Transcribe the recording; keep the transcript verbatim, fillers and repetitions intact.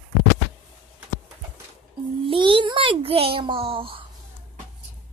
Me and my grandma.